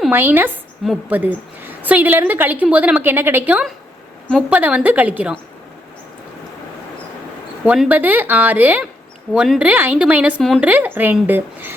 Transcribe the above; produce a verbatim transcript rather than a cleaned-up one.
Minus முப்பது. So இதிலிருந்து கழிக்கும் போது நமக்கு என்ன கிடைக்கும்? முப்பதை வந்து கழிக்கிறோம். ஒன்பது ஆறு ஒன்று, ஐந்து மைனஸ் மூன்று ரெண்டு.